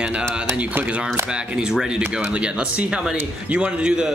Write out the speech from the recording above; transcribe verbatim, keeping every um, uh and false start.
And uh, then you click his arms back and he's ready to go. And again, let's see how many, you wanted to do the